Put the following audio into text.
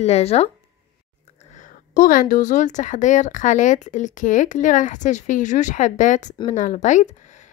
الثلاجة. وغندوزو لتحضير خليط الكيك اللي غنحتاج فيه جوج حبات من البيض.